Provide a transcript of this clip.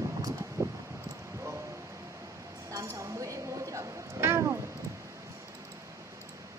860 Evo chứ đó. Ao.